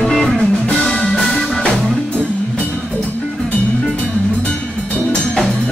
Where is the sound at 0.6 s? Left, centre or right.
Centre.